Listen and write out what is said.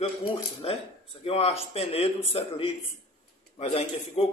Curta, né? Isso aqui é uma haste Penedo 7 litros, mas ainda ficou